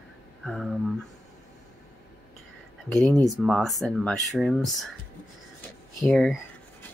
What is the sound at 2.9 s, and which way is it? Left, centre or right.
Speech, centre.